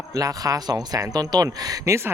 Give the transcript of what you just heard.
ราคา 200,000 ต้นๆนิสสัน